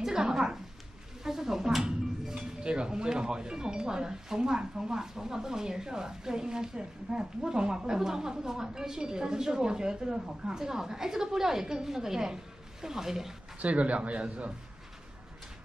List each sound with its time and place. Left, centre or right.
0.0 s a sound: centre
1.2 s speech: centre
13.6 s a man's voice: right